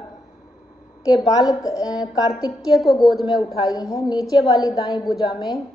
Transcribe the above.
के बाल कार्तिकेय को गोद में उठाई हैं। नीचे वाली दाईं भुजा में।